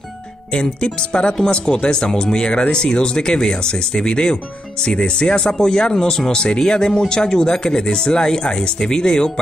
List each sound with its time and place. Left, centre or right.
0.5 s speech: left